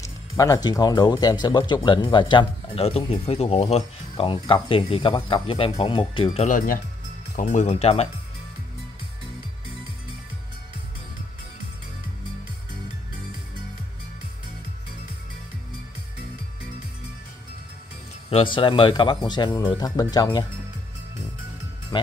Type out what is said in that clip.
Bác nào chuyển khoản đủ thì em sẽ bớt chút đỉnh vài trăm, đỡ tốn tiền phí thu hộ thôi. Còn cọc tiền thì các bác cọc giúp em khoảng 1 triệu trở lên nha, khoảng 10% ấy. Rồi sau đây mời các bác cùng xem nội thất bên trong nha.